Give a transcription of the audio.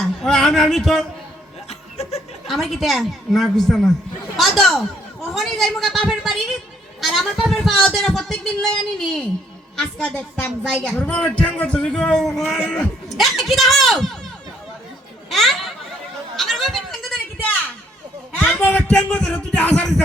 ওই আমি তো আমার কিতা? না, বুঝতে না। অদ ওখানে যাই মুখা বাপের বাড়ি, আর আমার বাপের পা ওদের প্রত্যেক দিন লই আনিনি, আজকা দেখতাম জায়গা। তোর বাবা ঠ্যাং করতে গো। এ, কি দাও? হ্যাঁ, আমার বাপের ঠ্যাং ধরে কিতা? হ্যাঁ? তোর বাবা ঠ্যাং করতে তুই আসার।